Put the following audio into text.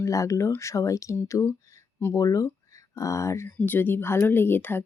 লাগলো সবাই কিন্তু বলো, আর যদি ভালো লেগে থাকে।